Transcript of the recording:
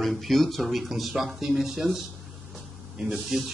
Impute or reconstruct emissions. In the future.